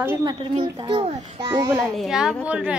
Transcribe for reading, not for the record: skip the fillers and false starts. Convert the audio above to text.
भी मटर मिलता है, वो वाला ले आइएगा। क्या बोल रहे?